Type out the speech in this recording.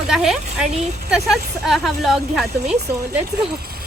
आहे आणि तसाच हा व्लॉग घ्या तुम्ही. So let's go.